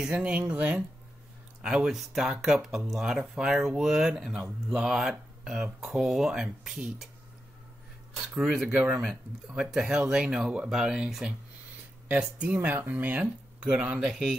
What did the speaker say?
In England, I would stock up a lot of firewood and a lot of coal and peat. Screw the government. What the hell they know about anything. SD Mountain Man, good on the hay.